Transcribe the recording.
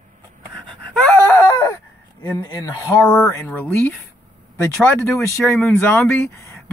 In horror and relief. They tried to do it with Sheri Moon Zombie.